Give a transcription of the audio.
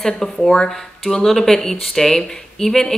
Said before, do a little bit each day. Even if